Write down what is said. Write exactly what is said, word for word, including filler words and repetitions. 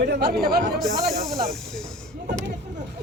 পারবি না, পারবি না, ফালাই দিব গেলাম।